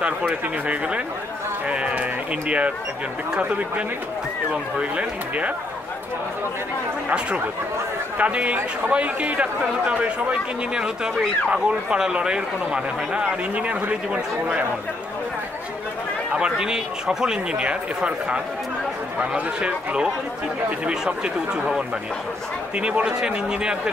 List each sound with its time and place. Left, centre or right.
0.0 s speech: right
7.1 s a man's voice: right
16.3 s a man's voice: centre